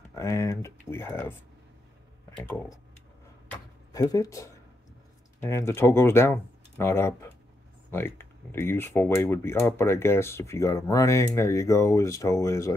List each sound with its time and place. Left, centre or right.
0.1 s speech: centre
2.3 s speech: centre
3.9 s speech: centre